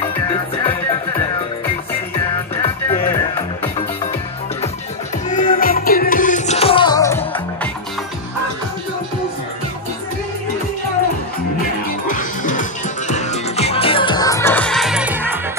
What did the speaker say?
It's a perfect. Yeah.